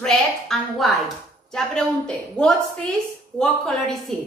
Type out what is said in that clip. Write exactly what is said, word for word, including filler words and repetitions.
Red and white. Ya pregunté, what's this? What color is it?